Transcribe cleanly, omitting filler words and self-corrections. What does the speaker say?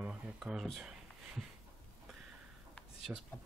Як кажуть. Сейчас.